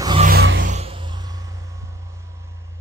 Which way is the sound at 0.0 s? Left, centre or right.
Centre.